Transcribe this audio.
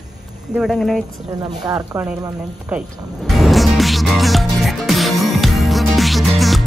ഇതിവിടെ ഇങ്ങനെ വെച്ചിട്ടുണ്ട്, നമുക്ക് ആർക്ക് വേണേലും വന്നിട്ട് കഴിക്കാം.